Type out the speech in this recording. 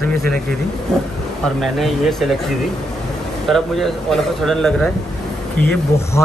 ये सिलेक्ट की थी और मैंने ये सिलेक्ट की थी, पर अब मुझे all of a sudden लग रहा है कि ये बहुत।